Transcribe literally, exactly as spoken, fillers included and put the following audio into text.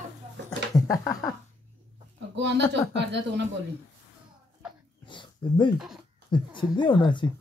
اگوں آندا، چپ کر جا، توں نہ بولی۔ نہیں، سدھے ہونا سی۔